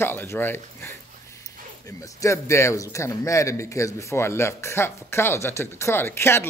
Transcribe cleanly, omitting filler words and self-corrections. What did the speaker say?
College, right? And my stepdad was kind of mad at me because before I left for college, I took the car to Cadillac.